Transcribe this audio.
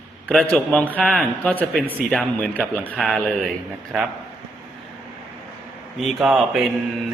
กระจกมองข้างก็จะเป็นสีดำเหมือนกับหลังคาเลยนะครับ นี่ก็เป็น